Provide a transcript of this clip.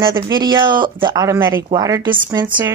Another video, the automatic water dispenser.